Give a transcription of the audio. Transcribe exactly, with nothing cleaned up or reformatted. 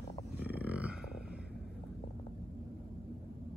Yeah.